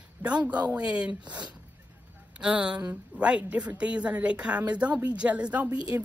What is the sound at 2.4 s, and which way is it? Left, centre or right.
A child's voice, centre.